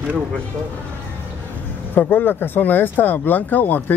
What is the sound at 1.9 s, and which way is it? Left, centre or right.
Speech, left.